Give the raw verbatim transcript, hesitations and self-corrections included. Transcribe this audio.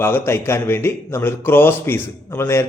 ഭാഗം തയ്ക്കാൻ വേണ്ടി നമ്മളൊരു ക്രോസ് പീസ് നമ്മൾ നേരത്തെ.